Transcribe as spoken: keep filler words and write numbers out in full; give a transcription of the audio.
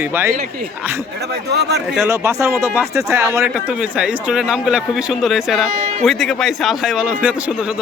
ভাই, এটা হলো বাঁচার মতো বাঁচতে চাই, আমার একটা তুমি চাই। স্টোরের নামগুলো খুবই সুন্দর হয়েছে। এরা কই থেকে পাইছে আল্লাহ ভালো, এত সুন্দর সুন্দর।